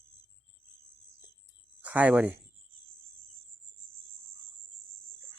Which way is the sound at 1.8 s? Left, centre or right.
Centre.